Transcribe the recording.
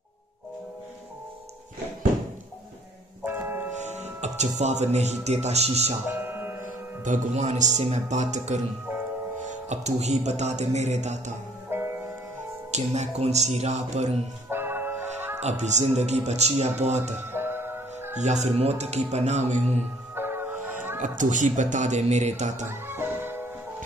अब जवाब नहीं देता शीशा, भगवान से मैं बात करूं। अब तू ही बता दे मेरे दाता कि मैं कौन सी राह पर हूँ। अभी जिंदगी बची है बहुत, या फिर मौत की पनाह में हूँ। अब तू ही बता दे मेरे दाता।